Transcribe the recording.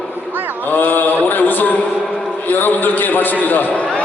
올해 우승 여러분들께 바칩니다.